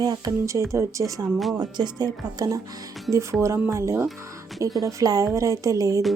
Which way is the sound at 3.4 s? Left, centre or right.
Right.